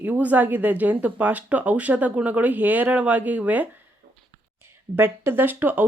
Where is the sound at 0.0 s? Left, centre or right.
Right.